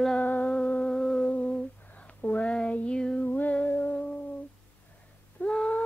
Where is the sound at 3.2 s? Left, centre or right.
Left.